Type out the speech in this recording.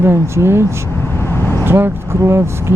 Kręcić. Trakt Królewski.